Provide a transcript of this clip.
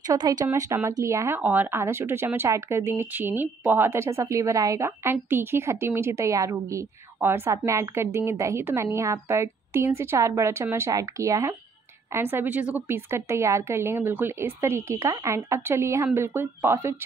1/4 चम्मच नमक लिया है और आधा छोटा चम्मच ऐड कर देंगे चीनी। बहुत अच्छा सा फ्लेवर आएगा एंड तीखी खट्टी मीठी तैयार होगी। और साथ में ऐड कर देंगे दही। तो मैंने यहाँ पर 3 से 4 बड़ा चम्मच ऐड किया है। एंड सभी चीज़ों को पीस कर तैयार कर लेंगे बिल्कुल इस तरीके का। एंड अब चलिए हम बिल्कुल परफेक्ट।